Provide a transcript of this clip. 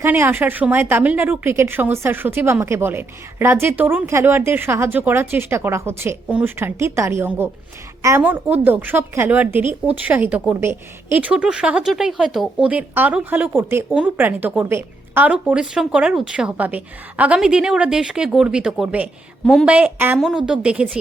এখানে আসার সময় তামিলনাড়ু ক্রিকেট সংস্থার সচিব আমাকে বলেন, রাজ্যের তরুণ খেলোয়াড়দের সাহায্য করার চেষ্টা করা হচ্ছে, অনুষ্ঠানটি তারই অঙ্গ। এমন উদ্যোগ সব খেলোয়াড়দেরই উৎসাহিত করবে। এই ছোট সাহায্যটাই হয়তো ওদের আরও ভালো করতে অনুপ্রাণিত করবে, আরও পরিশ্রম করার উৎসাহ পাবে। আগামী দিনে ওরা দেশকে গর্বিত করবে। মুম্বাইয়ে এমন উদ্যোগ দেখেছি।